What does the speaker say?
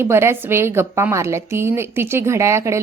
बऱ्याच वेळ गप्पा मारल्या. तिचे घड्याळाकडे.